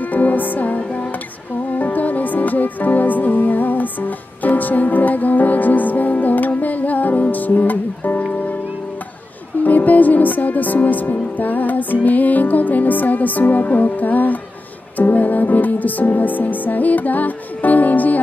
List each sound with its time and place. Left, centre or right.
0.1 s music: left
9.6 s music: left